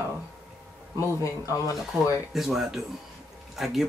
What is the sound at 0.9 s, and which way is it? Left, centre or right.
Speech, left.